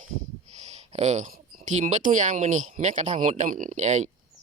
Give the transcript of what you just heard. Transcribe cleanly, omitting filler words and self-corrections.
ถิ่มเบิดทุกอย่างมื้อนี้ แม้กระทั่งหดน้ำ